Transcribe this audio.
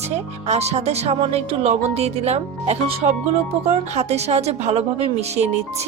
আর সাথে সামান্য একটু লবণ দিয়ে দিলাম। এখন সবগুলো উপকরণ হাতের সাহায্যে ভালোভাবে মিশিয়ে নিচ্ছি।